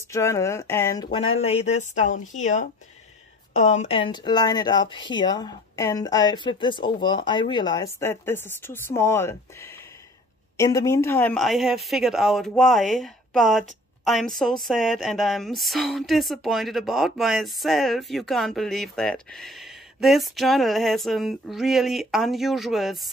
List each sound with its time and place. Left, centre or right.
0.1 s speech: centre
1.4 s speech: left; by 23.0 s centre